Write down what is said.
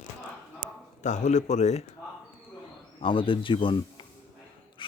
তাহলে পরে আমাদের জীবন।